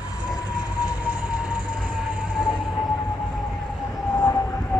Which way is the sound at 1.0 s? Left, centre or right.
Centre.